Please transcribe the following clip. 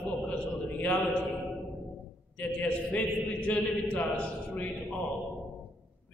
Focus on the reality that He has faithfully journeyed with us through it all.